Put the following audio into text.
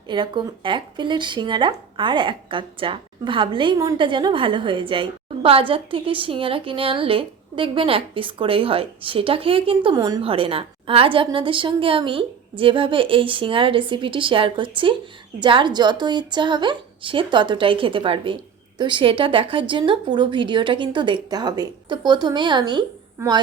এরকম এক প্লেট সিঙ্গারা আর এক কাপ চা, ভাবলেই মনটা যেন ভালো হয়ে যায়। বাজার থেকে সিঙ্গারা কিনে আনলে দেখবেন এক পিস করেই হয়, সেটা খেয়ে কিন্তু মন ভরে না। আজ আপনাদের সঙ্গে আমি যেভাবে এই সিঙ্গারা রেসিপিটি শেয়ার করছি, যার যত ইচ্ছা হবে সে ততটাই খেতে পারবে। তো সেটা দেখার জন্য পুরো ভিডিওটা কিন্তু দেখতে হবে। তো প্রথমে আমি